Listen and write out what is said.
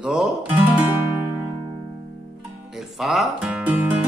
Do, el Fa.